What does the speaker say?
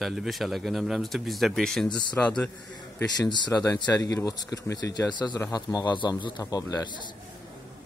55 əlaqə nömrəmizdir. Bizdə 5-ci sıradır. 5-ci sıradan içəri girib 30-40 metr gəlsəz rahat mağazamızı tapa bilərsiniz.